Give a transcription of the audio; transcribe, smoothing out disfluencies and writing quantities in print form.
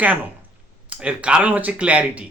কেন? এর কারণ হচ্ছে ক্ল্যারিটি।